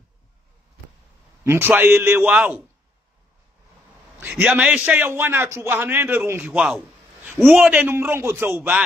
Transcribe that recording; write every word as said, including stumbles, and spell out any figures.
Mtu aelewao ya maisha ya wana atu wahanoende rungi wao uode ni mrongo za ubani.